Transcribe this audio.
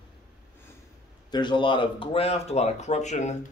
There's a lot of graft, a lot of corruption.